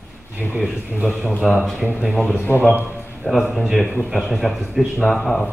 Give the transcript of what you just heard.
Dziękuję wszystkim gościom za piękne i mądre słowa. Teraz będzie krótka część artystyczna, a